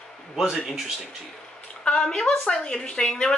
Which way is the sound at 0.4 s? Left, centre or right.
Centre.